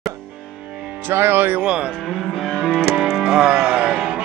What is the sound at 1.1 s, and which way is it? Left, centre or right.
Speech, right.